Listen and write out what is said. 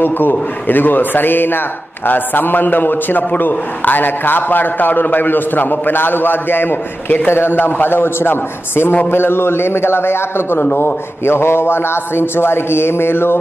ఇదిగో సరి అయిన సంబంధం వచ్చినప్పుడు ఆయన కాపాడుతాడు అని బైబిల్ చూస్తున్నాం. 34వ అధ్యాయము కీర్తన గ్రంథం 10వ వచనం, సింహ పిల్లలు లేమి గలవై ఆకలికొనును, యెహోవాను ఆశ్రయించు వారికి ఏ మేలు.